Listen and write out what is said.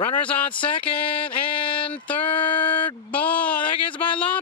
Runners on second and third ball. That gets by Long.